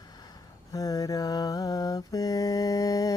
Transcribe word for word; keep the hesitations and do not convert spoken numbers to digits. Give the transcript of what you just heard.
രാവേ.